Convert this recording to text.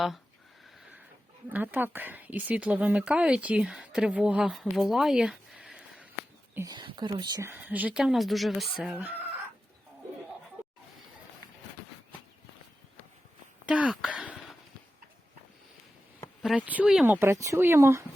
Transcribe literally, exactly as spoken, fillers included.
А так, і світло вимикають, і тривога волає. І, коротше, життя в нас дуже веселе. Так. Працюємо, працюємо.